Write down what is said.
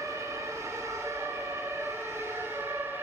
(no speech)